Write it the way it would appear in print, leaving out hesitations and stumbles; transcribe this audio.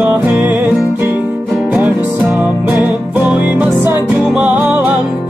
Hetki käydä saamme voimassa Jumalan.